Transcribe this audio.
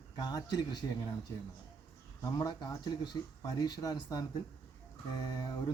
കാച്ചിൽ കൃഷി എങ്ങനെയാണ് ചെയ്യുന്നത്? നമ്മുടെ കാച്ചിൽ കൃഷി പരീക്ഷണാടിസ്ഥാനത്തിൽ ഒരു